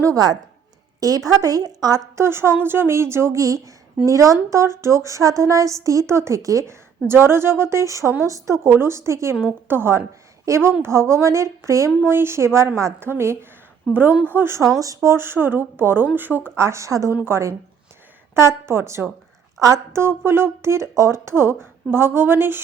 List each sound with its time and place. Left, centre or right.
0.0 s a woman's voice: right
2.1 s speech: right
7.1 s speech: right
12.0 s speech: right
16.6 s speech: right